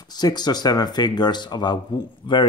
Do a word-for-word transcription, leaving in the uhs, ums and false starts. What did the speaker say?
Six or seven fingers of a very